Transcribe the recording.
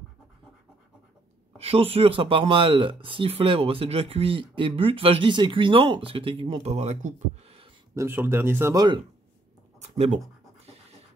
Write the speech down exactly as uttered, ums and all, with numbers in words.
Chaussures, ça part mal. Sifflet, bon bah c'est déjà cuit. Et but. Enfin, je dis c'est cuit, non, parce que techniquement on peut avoir la coupe, même sur le dernier symbole. Mais bon.